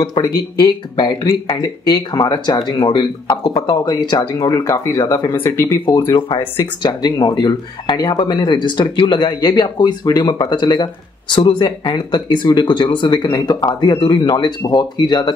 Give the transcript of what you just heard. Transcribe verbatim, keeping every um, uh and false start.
पड़ेगी एक battery and एक हमारा चार्जिंग मॉड्यूल। आपको पता होगा ये चार्जिंग मॉड्यूल काफी ज्यादा फेमस है, T P four zero five six charging module. And यहाँ पर मैंने रजिस्टर क्यों लगाया ये भी आपको इस वीडियो में पता चलेगा। शुरू से एंड तक इस वीडियो को जरूर से देखें, नहीं तो आधी अधूरी नॉलेज बहुत ही ज्यादा।